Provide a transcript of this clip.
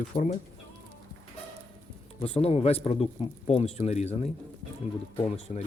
Форми. В основному весь продукт повністю нарізаний. Він буде повністю нарізаний.